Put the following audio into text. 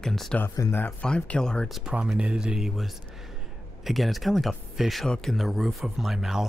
And stuff, and that 5 kilohertz prominency was, again, it's kind of like a fish hook in the roof of my mouth.